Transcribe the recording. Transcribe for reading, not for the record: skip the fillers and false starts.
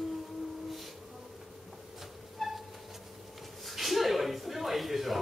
好きなようにすればいいでしょ。